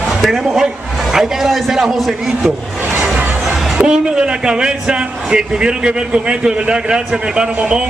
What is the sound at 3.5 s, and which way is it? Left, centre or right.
A man's voice, centre.